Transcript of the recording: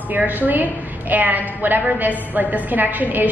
Spiritually, and whatever this, like this connection is.